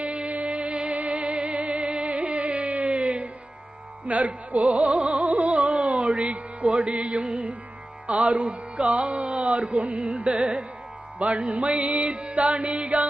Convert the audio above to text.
நற்கோழிக் கொடியும் அருட்கார் கொண்ட வன்மை தணிகா.